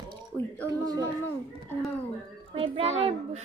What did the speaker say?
Uy, oh no. My brother.